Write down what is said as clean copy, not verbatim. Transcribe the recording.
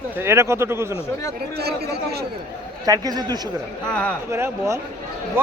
এটা কতটুকু ওজন হবে? 4 কেজি 200 গ্রাম। হ্যাঁ। বোয়াল।